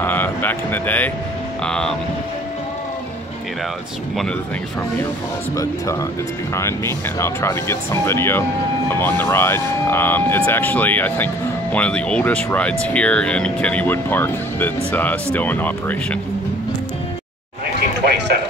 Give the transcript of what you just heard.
Back in the day. You know, it's one of the things from Beaver Falls, but it's behind me, and I'll try to get some video of on the ride. It's actually, I think, one of the oldest rides here in Kennywood Park that's still in operation. 1927.